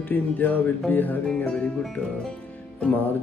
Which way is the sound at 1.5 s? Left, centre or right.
Centre.